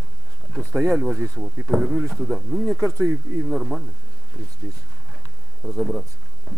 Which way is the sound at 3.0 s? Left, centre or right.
Right.